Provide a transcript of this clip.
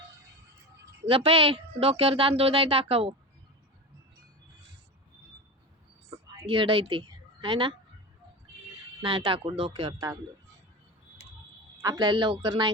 गप्पे, डोक्यावर तांदूळ नाही टाकावं. येड ते आहे ना, नाही टाकू डोक्यावर तांदूळ. आपल्याला लवकर नाही.